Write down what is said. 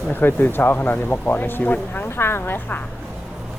ไม่เคยตื่นเช้าขนาดนี้มาก่อนในชีวิต บ่นทั้งทางเลยค่ะ